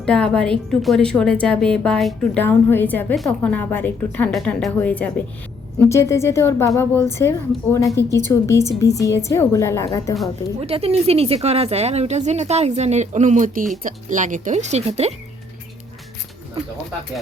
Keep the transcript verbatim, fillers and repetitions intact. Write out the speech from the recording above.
ওটা আবার একটু করে সরে যাবে বা একটু ডাউন হয়ে যাবে, তখন আবার একটু ঠান্ডা ঠান্ডা হয়ে যাবে। যেতে যেতে ওর বাবা বলছে ও নাকি কিছু বীজ ভিজিয়েছে, ওগুলা লাগাতে হবে। ওইটাতে নিজে নিজে করা যায়, আর ওইটার জন্য তো আরেকজনের অনুমতি লাগে তো সেক্ষেত্রে।